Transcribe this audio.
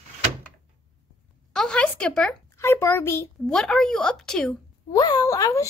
Oh, hi, Skipper. Hi, Barbie. What are you up to? Well, I was